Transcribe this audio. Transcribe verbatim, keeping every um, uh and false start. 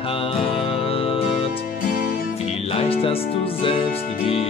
Hat. Vielleicht hast du selbst die